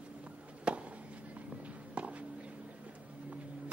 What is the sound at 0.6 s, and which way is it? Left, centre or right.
Chop, right.